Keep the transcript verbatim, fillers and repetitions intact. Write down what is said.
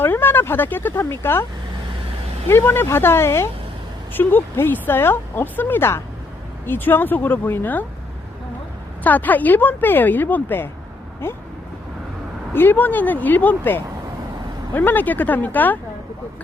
얼마나 바다 깨끗합니까? 일본의 바다에 중국 배 있어요? 없습니다. 이 주황색으로 보이는. 자, 다 일본 배예요. 일본 배. 예? 일본에는 일본 배. 얼마나 깨끗합니까?